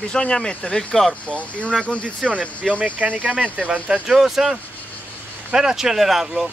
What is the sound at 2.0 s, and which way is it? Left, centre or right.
Speech, right.